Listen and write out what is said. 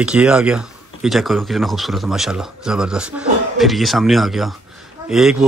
एक ये आ गया, ये चेक करो कितना खूबसूरत है माशाल्लाह, ज़बरदस्त। फिर ये सामने आ गया एक वो।